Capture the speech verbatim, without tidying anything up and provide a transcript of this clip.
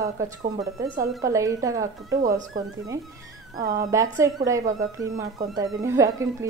ಕಚ್ಕೊಂಡ್ಬಿಡುತ್ತೆ. ಸ್ವಲ್ಪ ಲೈಟಾಗಿ ಹಾಕ್ಬಿಟ್ಟು ಒರೆಸ್ಕೊತೀನಿ. ಬ್ಯಾಕ್ ಸೈಡ್ ಕೂಡ ಇವಾಗ ಕ್ಲೀನ್ ಮಾಡ್ಕೊತಾ ಇದ್ದೀನಿ, ವ್ಯಾಕ್ಯೂಮ್ ಕ್ಲೀನ್.